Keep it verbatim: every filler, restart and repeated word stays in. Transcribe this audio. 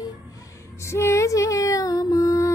সে যে আমার।